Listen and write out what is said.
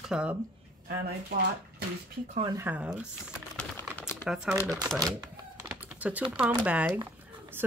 Club, and I bought these pecan halves. That's how it looks like. It's a 2-pound bag. So